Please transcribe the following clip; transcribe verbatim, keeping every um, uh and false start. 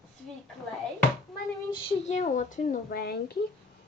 Свій клей. У мене він ще є, от він новенький.